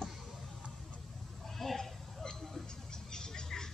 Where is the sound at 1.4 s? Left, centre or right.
Centre.